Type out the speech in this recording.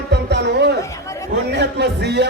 ಅಂತಾನು ಪುಣ್ಯಾತ್ಮ CM.